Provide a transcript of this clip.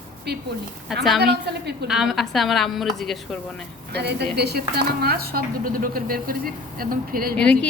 পিপলি। আচ্ছা, আমি পিপলি। আচ্ছা, আমার আম্মুরে জিজ্ঞেস করবো না। আর এটা দেশের টানা মাছ সব দুটো দুটো করে বের করেছি, একদম ফ্রেশ। এটা কি?